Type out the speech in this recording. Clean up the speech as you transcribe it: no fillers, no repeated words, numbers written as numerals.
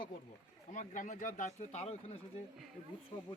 করবো। আমার গ্রামের যার দায়িত্ব তারাও এখানে এসেছে, এই বুথ সভাপতি।